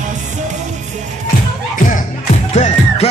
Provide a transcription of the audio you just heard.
Clap, clap, clap.